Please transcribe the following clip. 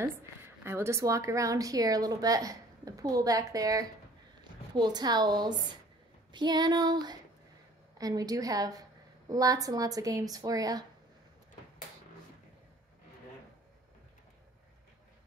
I will just walk around here a little bit. The pool back there, pool towels, piano, and we do have lots and lots of games for you.